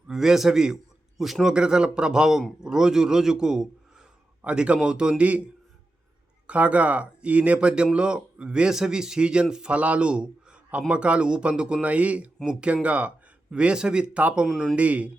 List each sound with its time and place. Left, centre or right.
0.1 s a man's voice: centre
6.5 s speech: centre